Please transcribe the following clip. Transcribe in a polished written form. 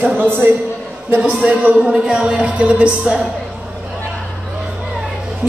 V noci, nebo jste je dlouho nedělali a chtěli byste.